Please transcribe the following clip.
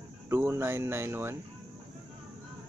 2991.